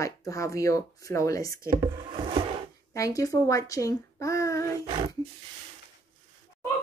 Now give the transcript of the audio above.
Like to have your flawless skin. Thank you for watching. Bye.